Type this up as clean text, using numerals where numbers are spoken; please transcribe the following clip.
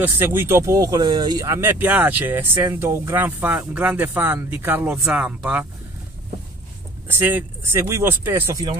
Ho seguito poco, a me piace, essendo un grande fan di Carlo Zampa, seguivo spesso fino a un